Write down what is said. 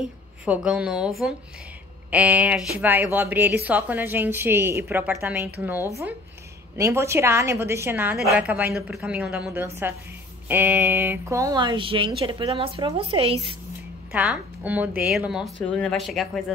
Fogão novo. Eu vou abrir ele só quando a gente ir pro apartamento novo. Nem vou tirar, nem vou deixar nada. Ele vai acabar indo pro caminhão da mudança com a gente. Depois eu mostro pra vocês, tá? O modelo, mostro tudo, ainda vai chegar coisa.